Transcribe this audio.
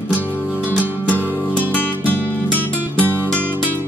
(no speech)